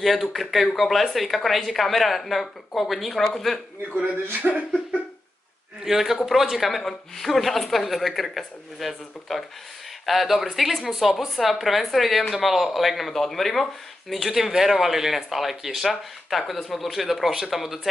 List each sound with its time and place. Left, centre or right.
0.0 s speech: centre
3.9 s speech: right
5.9 s speech: centre